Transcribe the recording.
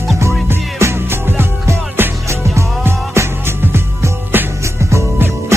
Rhythm full of culture, yeah.